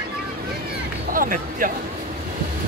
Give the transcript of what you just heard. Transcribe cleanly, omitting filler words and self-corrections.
Ahmet ya.